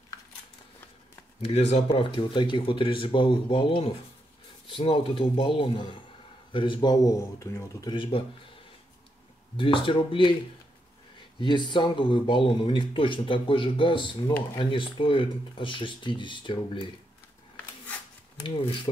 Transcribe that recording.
Для заправки вот таких вот резьбовых баллонов. Цена вот этого баллона резьбового, вот у него тут резьба, 200 рублей. Есть цанговые баллоны, у них точно такой же газ, но они стоят от 60 рублей. Ну и что?